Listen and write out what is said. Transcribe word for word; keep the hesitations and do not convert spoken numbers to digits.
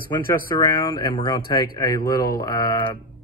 Winchester round, and we're gonna take a little uh,